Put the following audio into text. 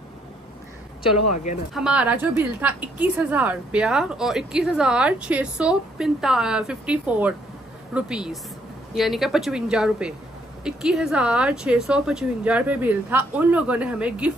चलो आ गया ना। हमारा जो बिल था 21,000 रुपया और 21,654 रुपीस, यानी कि 55 रुपये, 21,655 रुपये बिल था। उन लोगों ने हमें गिफ्ट।